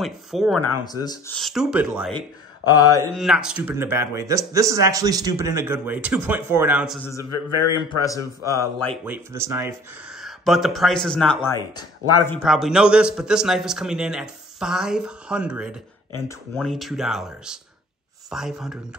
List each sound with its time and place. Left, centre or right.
0.0 s a man's voice: centre
0.8 s speech: centre
1.3 s a man's voice: centre
2.6 s speech: centre
3.2 s speech: centre
7.2 s a man's voice: left
8.5 s speech: centre
9.0 s a man's voice: centre
12.3 s a man's voice: centre